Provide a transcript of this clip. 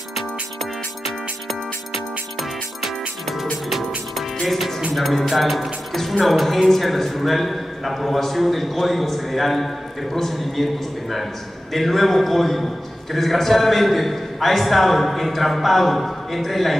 Que es fundamental, que es una urgencia nacional la aprobación del Código Federal de Procedimientos Penales, del nuevo código, que desgraciadamente ha estado entrampado entre la